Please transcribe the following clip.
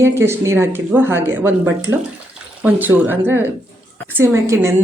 ಎಷ್ಟು ನೀರು ಹಾಕಿದ್ವೋ ಹಾಗೆ ಒಂದು ಬಟ್ಲು ಒಂಚೂರು, ಅಂದರೆ ಸೀಮೆ ಅಕ್ಕಿ.